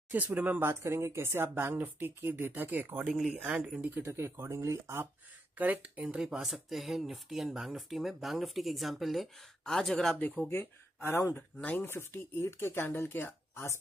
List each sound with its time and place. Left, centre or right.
0.1 s speech: right
0.7 s speech: right
1.2 s speech: right
3.1 s speech: centre
3.3 s speech: right
3.9 s speech: right
5.6 s speech: right
6.1 s speech: centre
10.5 s speech: left
11.3 s speech: left
11.8 s speech: left